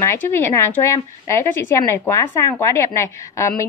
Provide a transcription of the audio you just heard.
Mái trước khi nhận hàng cho em. Đấy, các chị xem này, quá sang quá đẹp này. Mình.